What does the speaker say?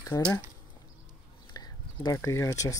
Care, dacă e aceasta.